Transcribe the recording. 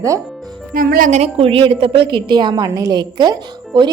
നമ്മളങ്ങനെ കുഴിയെടുത്തപ്പോൾ കിട്ടിയ ആ മണ്ണിലേക്ക് ഒരു